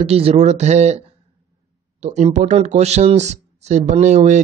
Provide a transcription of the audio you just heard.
की ज़रूरत है। तो इम्पोर्टेंट क्वेश्चंस से बने हुए।